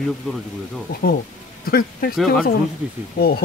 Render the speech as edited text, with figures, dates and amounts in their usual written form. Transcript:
인력도 떨어지고 그래서. 택시 태워서 그냥 아주 좋을 수도 있어요.